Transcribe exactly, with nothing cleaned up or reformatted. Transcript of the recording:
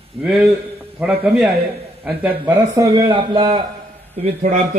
वेळ थोडा कमी आहे आणि त्यात बराचसा वेळ आपला तुम्ही थोडा आमचा.